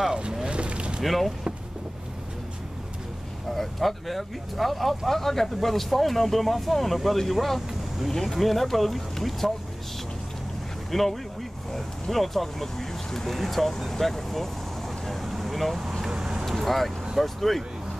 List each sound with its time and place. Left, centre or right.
0.5 s a sound: right
1.0 s speech: centre
3.5 s speech: centre
8.1 s speech: centre
8.4 s speech: centre
10.9 s speech: centre
15.2 s vehicle: centre
16.1 s vehicle: right
16.4 s vehicle: centre
17.2 s speech: centre